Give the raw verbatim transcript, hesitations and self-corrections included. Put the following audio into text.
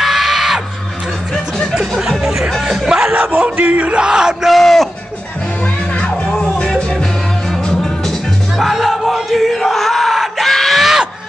My love won't do you no harm, no. My love won't do you no harm, no.